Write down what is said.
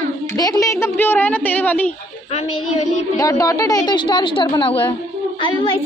देख ले, एकदम प्योर है ना तेरे वाली। हाँ, मेरी वाली। डॉटेड है तो स्टार स्टार बना हुआ है। अभी।